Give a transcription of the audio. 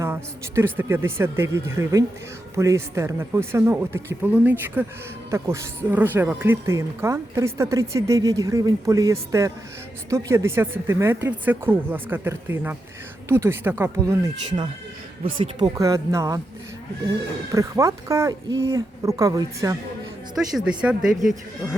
459 гривень. Поліестер написано, отакі полунички. Також рожева клітинка 339 гривень, поліестер, 150 см, це кругла скатертина. Тут ось така полунична, висить поки одна прихватка і рукавиця 169 гривень.